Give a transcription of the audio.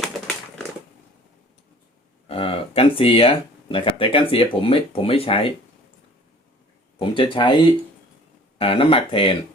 กันเสียนะครับ แต่กันเสียผมไม่ใช้ ผมจะใช้ น้ำหมักแทน